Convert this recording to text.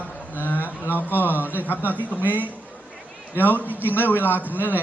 นะเราก็ได้ทำหน้าที่ตรงนี้ เดี๋ยวจริงๆแล้วเวลาถึงแล้วแหละ